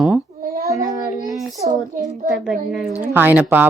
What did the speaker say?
మన వలన శోధింపబడినను. ఆయన.